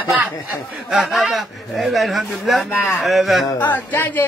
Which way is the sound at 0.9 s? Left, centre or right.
Centre.